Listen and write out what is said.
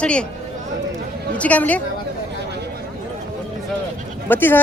सडी आहे. हिची काय म्हणले? 32,000.